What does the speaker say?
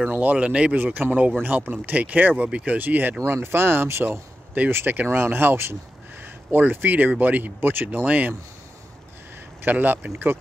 And a lot of the neighbors were coming over and helping him take care of her because he had to run the farm, so they were sticking around the house. In order to feed everybody, he butchered the lamb, cut it up and cooked.